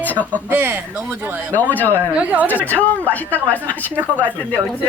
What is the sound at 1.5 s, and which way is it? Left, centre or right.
Speech, left.